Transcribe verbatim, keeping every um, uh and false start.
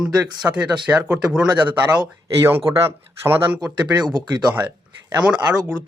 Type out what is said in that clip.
বন্ধুদের সাথে এটা শেয়ার করতে ভুলো না, যাতে তারাও এই অঙ্কটা সমাধান করতে পেরে উপকৃত হয়। এমন আরও গুরুত্ব।